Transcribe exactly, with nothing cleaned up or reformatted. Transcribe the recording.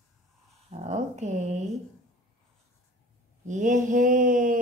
Okay. Yehey!